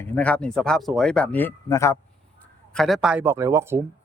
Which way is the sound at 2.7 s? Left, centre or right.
Centre.